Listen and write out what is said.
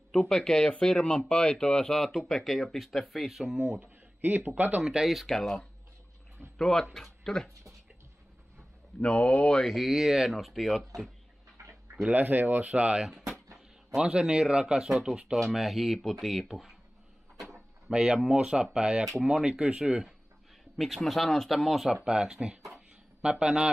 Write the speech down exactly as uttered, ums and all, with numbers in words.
Tubekeijo firman paitoja saa tubekeijo piste fi sun muut. Hiipu, kato mitä iskällä on. Tuot, tule. Noi, hienosti otti. Kyllä se osaa ja on se niin rakas otus toi meidän hiiputiipu. Meidän mosapää, ja kun moni kysyy, miksi mä sanon sitä mosapääksi, niin mäpä näytän.